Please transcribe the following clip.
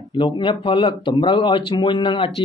លោក ញឹប ផលឹក តម្រូវឲ្យឈ្មួញនិងអាជី